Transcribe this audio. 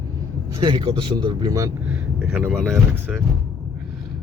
কত সুন্দর বিমান এখানে বানায় রাখছে।